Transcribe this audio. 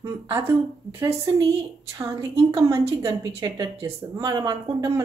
అది డ్రెస్ని చాలా ఇంకా మంచిగా కనిపించేటట్టు చేస్తుంది. మనం అనుకుంటాం.